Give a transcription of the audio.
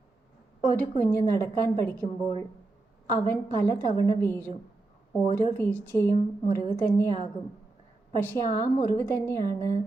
ഒരു കുഞ്ഞ് നടക്കാൻ പഠിക്കുമ്പോൾ അവൻ പലതവണ വീഴും. ഓരോ വീഴ്ചയും മുറിവ് തന്നെയാകും. പക്ഷേ ആ മുറിവ് തന്നെയാണ്.